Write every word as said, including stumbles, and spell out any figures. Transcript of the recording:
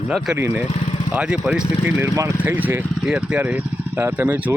ન કરીને આ જે પરિસ્થિતિ નિર્માણ થઈ છે એ અત્યારે અ, તમે જો.